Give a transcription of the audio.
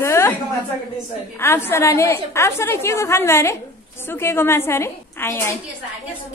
अप्सराले, अप्सरा के को खानुभयो अरे? सुकेको माछा अरे। आयो आयो।